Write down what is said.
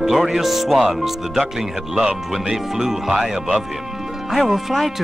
Glorious swans the duckling had loved when they flew high above him. I will fly to